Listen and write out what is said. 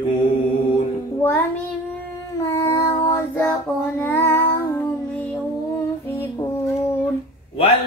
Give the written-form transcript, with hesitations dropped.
ومما رزقناهم ينفقون.